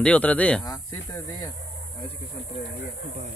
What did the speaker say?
Digo 3 días. Ajá, sí, 3 días. A veces que son 3 días.